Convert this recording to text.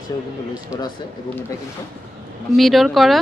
কিন্তু লেস করা আছে এবং এটা কিন্তু মিরর করা।